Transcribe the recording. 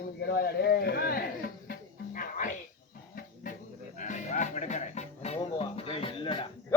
வா, கொடுக்கிறேன். இல்லடா.